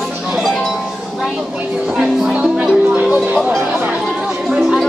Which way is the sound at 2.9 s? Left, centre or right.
Right.